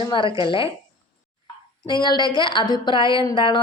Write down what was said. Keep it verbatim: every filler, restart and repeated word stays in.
മറക്കല്ലേ. നിങ്ങളുടെയൊക്കെ അഭിപ്രായം എന്താണോ?